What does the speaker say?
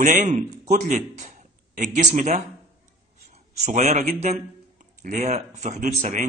ولأن كتلة الجسم ده صغيرة جدا اللي هي في حدود 70.